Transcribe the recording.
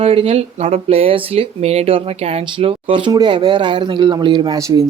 കഴിഞ്ഞാൽ നമ്മുടെ പ്ലേയേഴ്സിൽ മെയിനായിട്ട് പറഞ്ഞ കാൻസലോ കുറച്ചും കൂടി അവെയർ ആയിരുന്നെങ്കിൽ നമ്മൾ ഈ ഒരു മാച്ച് വിൻ.